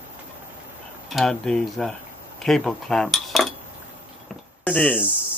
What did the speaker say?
Add these cable clamps. Here it is.